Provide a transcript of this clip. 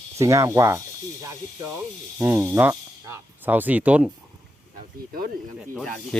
สิงามกว่า 4 32 เนาะ ครับ เสาสี่ต้น เสาสี่ต้น งาม 4 32